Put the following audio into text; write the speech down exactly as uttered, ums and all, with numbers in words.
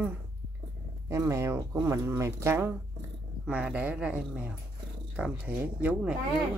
Em mèo của mình mèo trắng mà đẻ ra em mèo cam thể vú nè, vú.